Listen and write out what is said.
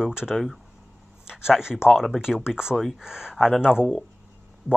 To do. It's actually part of the McGill Big Three, and another one.